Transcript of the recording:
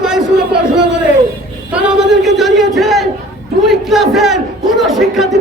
স্কুলে পড়াশোনা করে। তারা আমাদেরকে জানিয়েছে দুই ক্লাসের কোন শিক্ষার্থী।